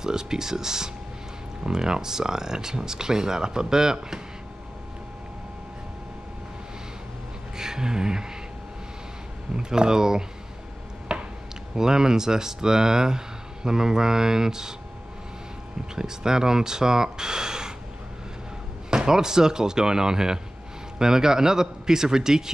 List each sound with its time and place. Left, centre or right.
0.0 s speech: right
7.5 s speech: centre
9.6 s speech: right
11.1 s a sound: right
11.7 s speech: centre
15.9 s speech: right
18.9 s speech: right